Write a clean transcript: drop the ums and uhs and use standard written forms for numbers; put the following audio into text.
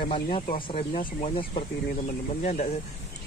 Remannya, tuas remnya semuanya seperti ini teman-teman ya.